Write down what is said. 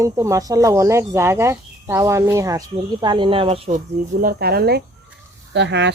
কিন্তু মাশাআল্লাহ অনেক জায়গা, তাও আমি হাঁস মুরগি পালি না আমার সবজিগুলোর কারণে। তো হাঁস।